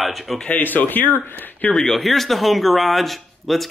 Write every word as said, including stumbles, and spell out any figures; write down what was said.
Okay, so here, here we go. Here's the home garage. Let's